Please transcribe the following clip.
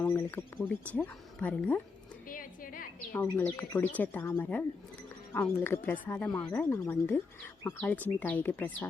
அவங்களுக்கு பிடிச்ச பாருங்கள், அவங்களுக்கு பிடிச்ச தாமரை அவங்களுக்கு பிரசாதமாக நான் வந்து மகாலட்சுமி தாய்க்கு.